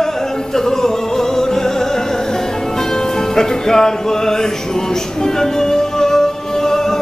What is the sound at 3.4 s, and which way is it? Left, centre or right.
Music, centre.